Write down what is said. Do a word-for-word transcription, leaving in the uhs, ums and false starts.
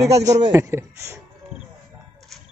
কাজ করবে।